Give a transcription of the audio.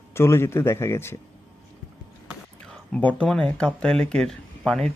চলে যেতে দেখা গেছে। বর্তমানে কাপ্তাই লেকের পানির